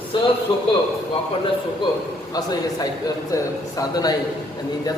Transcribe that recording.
सहज सोपं, वापरण्यास सोपं असं हे सायकलचं साधन आहे आणि त्या.